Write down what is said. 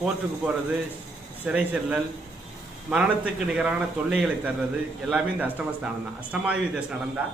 கோர்ட்டுக்கு போகிறது, சிறை செல்லல், மரணத்துக்கு நிகரான தொல்லைகளை தர்றது எல்லாமே இந்த அஷ்டமஸ்தானம் தான். அஷ்டமாதிபதி தசை நடந்தால்.